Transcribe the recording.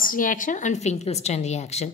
Reaction and Finkelstein reaction.